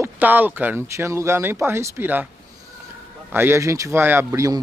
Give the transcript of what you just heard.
O talo, cara, não tinha lugar nem pra respirar. Aí a gente vai abrir um